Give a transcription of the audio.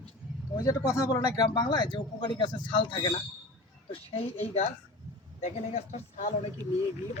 তো ওই যে একটা কথা বলে না গ্রাম বাংলায় যে উপকারী গাছের ছাল থাকে না, তো সেই এই গাছ দেখেন, এই গাছটার ছাল অনেকে নিয়ে গিয়ে।